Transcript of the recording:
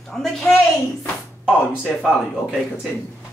On the case. Oh, you said follow you. Okay, continue.